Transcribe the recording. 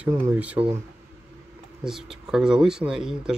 И веселым. Здесь типа как залысина и даже.